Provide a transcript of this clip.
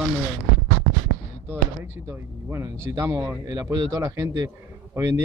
De todos los éxitos y bueno, necesitamos el apoyo de toda la gente hoy en día.